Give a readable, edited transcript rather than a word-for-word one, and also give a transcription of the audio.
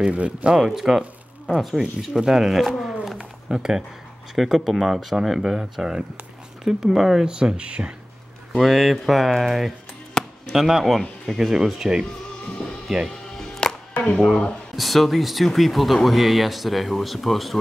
But oh, it's got, oh sweet, you just put that in it. Okay, it's got a couple marks on it, but that's all right. Super Mario Sunshine. Way pie. And that one, because it was cheap. Yay. Woo. So these two people that were here yesterday who were supposed to